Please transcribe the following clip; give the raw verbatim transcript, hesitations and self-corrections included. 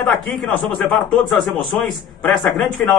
É daqui que nós vamos levar todas as emoções para essa grande final.